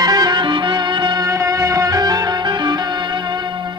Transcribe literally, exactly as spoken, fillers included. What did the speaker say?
(no speech)